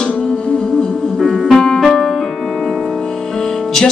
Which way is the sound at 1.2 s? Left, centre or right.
Centre.